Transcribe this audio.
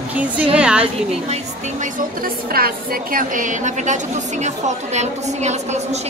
15 reais, menina. Tem mais outras frases. É que, na verdade, eu tô sem a foto dela, eu tô sem elas, que elas vão chegar.